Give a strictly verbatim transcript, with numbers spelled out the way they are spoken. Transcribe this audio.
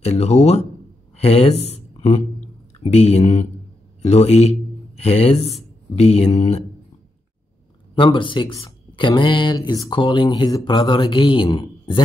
اللي هو has been، اللي هو إيه؟ Has been. Number six، كمال is calling his brother again.